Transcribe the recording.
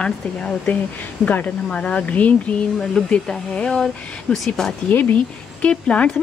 तैयार होते हैं, गार्डन हमारा green green look देता है। और दूसरी बात ये भी कि प्लांट्स।